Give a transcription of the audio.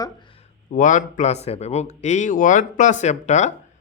One plus M, এবং এই one plus এমটা।